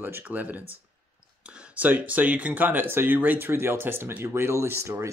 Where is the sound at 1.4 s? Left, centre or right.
Centre.